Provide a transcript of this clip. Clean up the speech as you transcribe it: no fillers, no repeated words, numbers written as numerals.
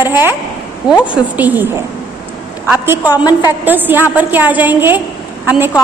है वो 50 ही है। आपके कॉमन फैक्टर्स यहाँ पर क्या आ जाएंगे, हमने।